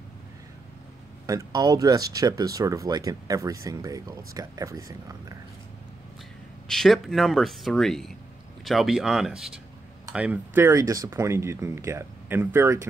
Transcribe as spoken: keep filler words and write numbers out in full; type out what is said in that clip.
An all-dressed chip is sort of like an everything bagel. It's got everything on there. Chip number three, which I'll be honest, I am very disappointed you didn't get, and very